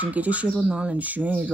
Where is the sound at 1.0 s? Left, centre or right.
Right.